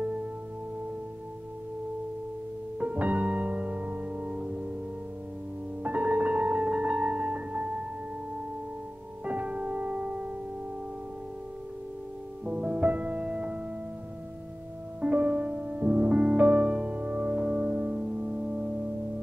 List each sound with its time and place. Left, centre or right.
2.8 s music: right
5.9 s music: right
9.2 s music: centre
12.4 s music: centre
15.0 s music: centre